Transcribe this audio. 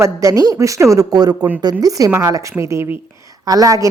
వద్దని విష్ణువును కోరుకుంటుంది శ్రీ మహాలక్ష్మీదేవి. అలాగే.